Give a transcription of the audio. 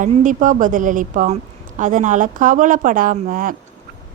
கண்டிப்பாக பதிலளிப்பான். அதனால் கவலைப்படாமல்.